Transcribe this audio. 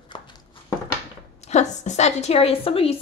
Sagittarius, some of you